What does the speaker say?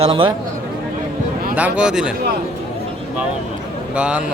আলম ভাই, দাম কত দিলেন? 52।